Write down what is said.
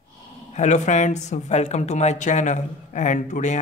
Hello friends, welcome to my channel, and today